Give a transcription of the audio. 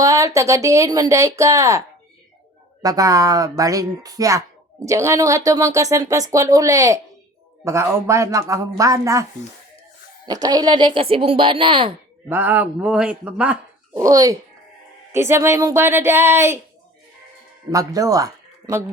Taga diin man day ka? Taga Valencia. Diyan anong ato man ka San Pascual uli? Taga ubay makahumbana. Nakaila day ka sa imong bana? Baog buhi pa ba? Uy, kinsa may imong bana day? Magduwa. Mag.